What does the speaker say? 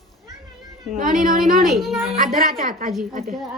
नोनी नोनी नोनी. आदर आत्या आजी आत्या.